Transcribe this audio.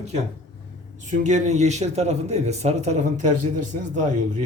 Süngerin yeşil tarafını değil de sarı tarafını tercih ederseniz daha iyi olur.